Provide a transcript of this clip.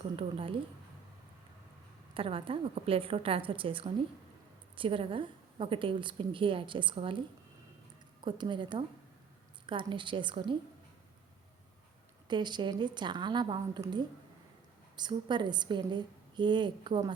చేసుకుంటూ ఉండాలి. తర్వాత ఒక ప్లేట్లో ట్రాన్స్ఫర్ చేసుకొని చివరగా 1 టేబుల్ స్పూన్ ఘీ యాడ్ చేసుకోవాలి. కొత్తిమీరతో గార్నిష్ చేసుకొని టేస్ట్ చేయండి, చాలా బాగుంటుంది. సూపర్ రెసిపీ అండి. ఏ ఎక్కువ.